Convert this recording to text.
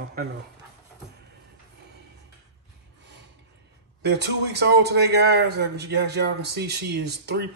I know. They're 2 weeks old today, guys. As y'all can see, she is 3.